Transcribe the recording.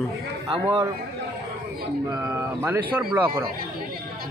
ଆମର୍ ମାନେଶ୍ୱର ବ୍ଲକର।